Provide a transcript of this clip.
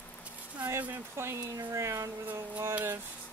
I have been playing around with a lot of